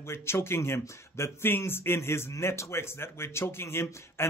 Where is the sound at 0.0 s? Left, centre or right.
Left.